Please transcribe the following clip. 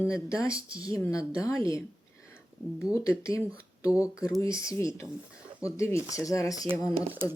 Не дасть їм надалі бути тим, хто керує світом. От дивіться, зараз я вам от.